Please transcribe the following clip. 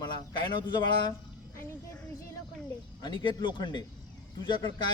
मला काय नाव तुझं बाळा? अनिकेत विजय लोखंडे. अनिकेत लोखंडे. तुझ्याकडे काय?